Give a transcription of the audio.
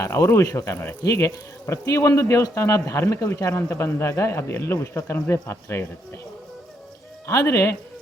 ಅವರು ವಿಶ್ವಕರ್ಮರೇ. ಹೀಗೆ ಪ್ರತಿಯೊಂದು ದೇವಸ್ಥಾನ ಧಾರ್ಮಿಕ ವಿಚಾರ ಅಂತ ಬಂದಾಗ ಅದು ಎಲ್ಲ ವಿಶ್ವಕರ್ಮದೇ ಪಾತ್ರ ಇರುತ್ತೆ. ಆದರೆ.